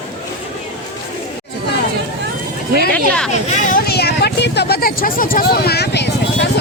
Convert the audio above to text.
કેટલા? આ પટ્ટી તો બધા 600 600 માં આપે છે, 600.